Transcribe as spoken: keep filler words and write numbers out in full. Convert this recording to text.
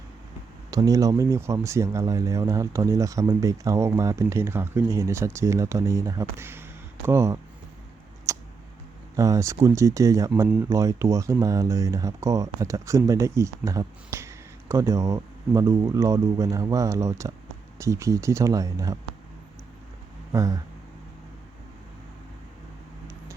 ตอนนี้เราไม่มีความเสี่ยงอะไรแล้วนะครับ ตอนนี้ราคามัน breakout ออกมาเป็นเทรนขาขึ้นอย่างเห็นได้ชัดเจนแล้วตอนนี้นะครับ ก็ สกุล จี เจ เนี่ยมันลอยตัวขึ้นมาเลยนะครับ ก็อาจจะขึ้นไปได้อีกนะครับ ก็เดี๋ยวมาดูรอดูกันนะครับว่าเราจะ ที พี ที่เท่าไหร่นะครับ อ่า